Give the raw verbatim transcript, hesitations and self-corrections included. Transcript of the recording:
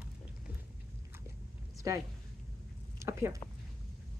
Stay. Up here.